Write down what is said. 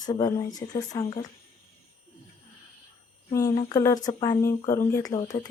कसं बनवायचं तर सांगाल. मी ना कलरचं पाणी करून घेतलं होतं.